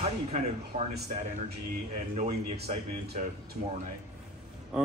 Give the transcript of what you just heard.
How do you kind of harness that energy and knowing the excitement into tomorrow night?